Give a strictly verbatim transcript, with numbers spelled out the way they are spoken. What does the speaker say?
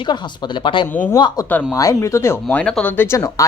হাসপাতালে পাঠায়। মহুয়া ও তার মায়ের মৃতদেহ ময়নাতদন্তের জন্য।